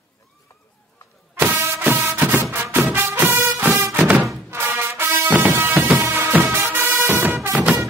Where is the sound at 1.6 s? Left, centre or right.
Right.